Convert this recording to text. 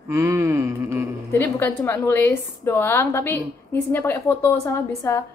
Jadi bukan cuma nulis doang, tapi ngisinya pakai foto sama bisa.